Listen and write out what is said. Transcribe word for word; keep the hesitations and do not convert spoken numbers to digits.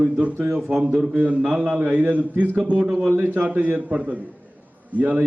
దొరుకుతాయో ఫామ్ దొరుకుతాయో నాలుగు నాలుగు ఐదు ఐదు తీసుకుపోవడం వల్లే షార్టేజ్ ఏర్పడుతుంది. ఇవాళ.